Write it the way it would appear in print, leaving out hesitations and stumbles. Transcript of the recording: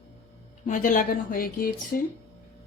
ময়দা লাগানো হয়ে গিয়েছে।